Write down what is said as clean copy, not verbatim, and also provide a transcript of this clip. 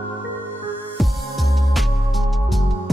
(no speech)